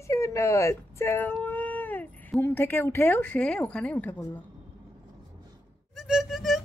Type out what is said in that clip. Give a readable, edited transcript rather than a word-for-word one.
শোনো বাচ্চা আমার। ঘুম থেকে উঠেও সে ওখানে উঠে পড়লো।